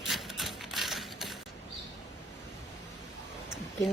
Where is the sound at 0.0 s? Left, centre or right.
Centre.